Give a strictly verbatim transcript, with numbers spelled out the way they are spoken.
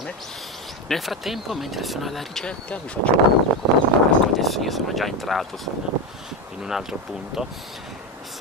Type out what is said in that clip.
Nel frattempo, mentre sono alla ricerca, vi faccio vedere un po' come parco. Adesso io sono già entrato, sono in un altro punto.